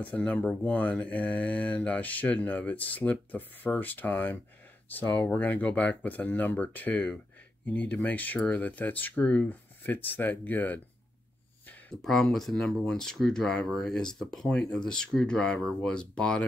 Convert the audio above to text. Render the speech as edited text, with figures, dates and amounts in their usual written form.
With a number 1, and I shouldn't have. It slipped the first time, so we're going to go back with a number 2. You need to make sure that that screw fits that good. The problem with the number 1 screwdriver is the point of the screwdriver was bottom.